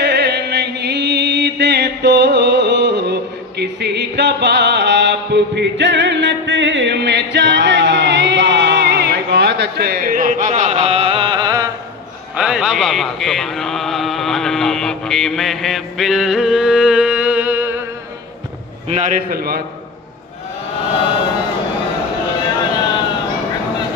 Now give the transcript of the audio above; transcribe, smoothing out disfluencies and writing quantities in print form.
नहीं दे तो किसी का बाप भी जन्नत में जा नहीं। भाई बहुत अच्छे, अली के नाम की महफिल। नारे सलवात।